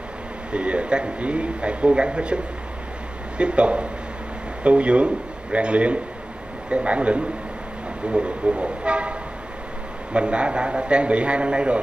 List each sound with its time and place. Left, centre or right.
0.5 s a man's voice: right
10.1 s a man's voice: right